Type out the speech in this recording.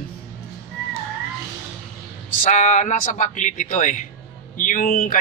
Nasa backlit ito eh. Yung